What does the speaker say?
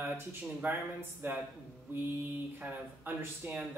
Teaching environments that we kind of understand.